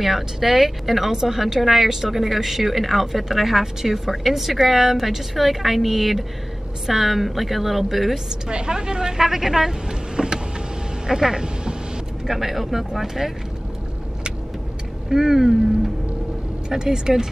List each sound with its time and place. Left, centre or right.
0.0 s a woman's voice: centre
8.5 s a woman's voice: right
9.2 s speech: centre
12.3 s a woman's voice: centre
15.0 s a woman's voice: centre